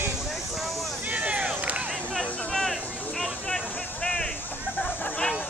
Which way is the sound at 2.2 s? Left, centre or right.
Centre.